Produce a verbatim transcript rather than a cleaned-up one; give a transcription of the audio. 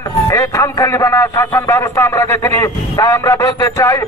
এই খামখেয়ালিপনা শাসন ব্যবস্থা আমরা দেখিনি। তাই আমরা বলতে চাই।